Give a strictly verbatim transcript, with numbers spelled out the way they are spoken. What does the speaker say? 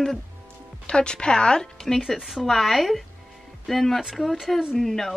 The touchpad makes it slide. Then let's go to his nose.